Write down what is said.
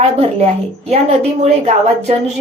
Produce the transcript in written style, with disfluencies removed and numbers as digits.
भरले आहे. या नदीमुळे गावात जनजीवन.